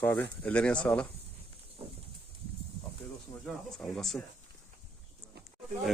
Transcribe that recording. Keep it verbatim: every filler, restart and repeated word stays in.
Abi ellerine sağlık. Afiyet olsun hocam. Sağ olasın.